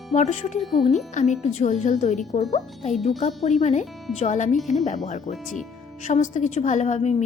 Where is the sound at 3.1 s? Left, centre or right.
Left.